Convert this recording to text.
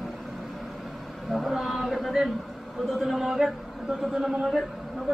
Naku, nangangagat na din. Tututo na mga gat. Tututo na mga gat. Naku.